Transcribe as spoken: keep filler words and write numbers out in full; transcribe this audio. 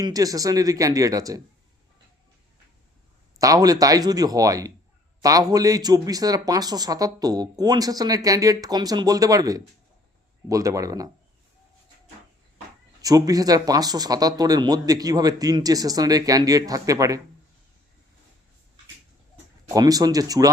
তিনটে সেশনেরই ক্যান্ডিডেট আছে। তাহলে তাই যদি হয়, তাহলে এই চব্বিশ হাজার পাঁচশো সাতাত্তর কোন সেশনের ক্যান্ডিডেট কমিশন বলতে পারবে? বলতে পারবে না। চব্বিশ হাজার পাঁচশো সাতাত্তরের মধ্যে কীভাবে তিনটে সেশনের ক্যান্ডিডেট থাকতে পারে? কমিশন যে চূড়ান্ত।